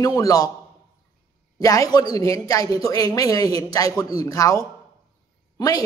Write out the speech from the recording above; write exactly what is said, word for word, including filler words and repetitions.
นู่นหรอก อย่าให้คนอื่นเห็นใจแต่ตัวเองไม่เคยเห็นใจคนอื่นเขา ไม่